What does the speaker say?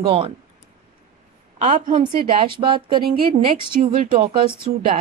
On. आप हमसे dash बात करेंगे। Next you will talk us through dash.